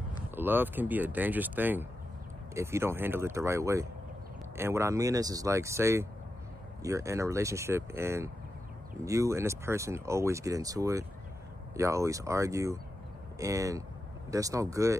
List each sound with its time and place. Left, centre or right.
0.3 s speech: centre